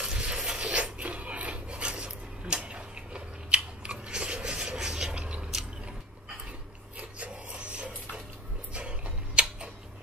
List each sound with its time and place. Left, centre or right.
0.0 s filing: centre
7.0 s a sound: right
8.7 s tick-tock: right